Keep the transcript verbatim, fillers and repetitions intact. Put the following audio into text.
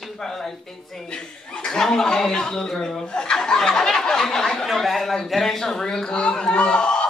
She was probably like fifteen. Grown ass little girl. Like, didn't like nobody. Like, that ain't your real cousin.